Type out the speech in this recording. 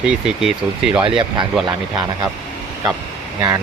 ที่ CG 0400เลียบทางด่วนรามอินทรานะครับ กับงาน